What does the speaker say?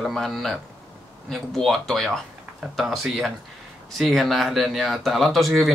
Niin kuin vuotoja. Että on siihen nähden. Ja täällä on tosi hyvin.